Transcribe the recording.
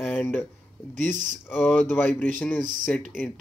And this the vibration is set